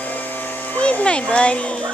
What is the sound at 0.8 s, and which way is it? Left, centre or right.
Speech, left.